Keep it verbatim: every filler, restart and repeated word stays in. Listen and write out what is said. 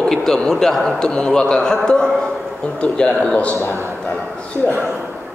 Kita mudah untuk mengeluarkan harta untuk jalan Allah Subhanahu Wa Taala. Silakan.